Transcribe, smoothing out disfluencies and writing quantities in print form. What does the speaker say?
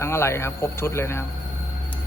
ทั้งอะไรครับ ครบชุดเลยนะครับ